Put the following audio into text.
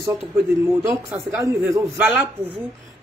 Sont trompés de numéro. Donc, ça sera une raison valable pour vous.